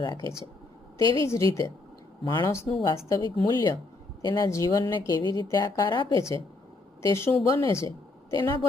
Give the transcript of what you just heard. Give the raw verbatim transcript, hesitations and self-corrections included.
રાખે છે. તેવી જ રીતે, માણસનું વાસ્તવિક મૂલ્ય તેના જીવનને કેવી રીતે આકાર આપે છે, તે શું બને છે તેના પર.